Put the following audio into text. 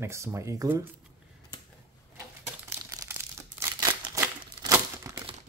Next to my igloo.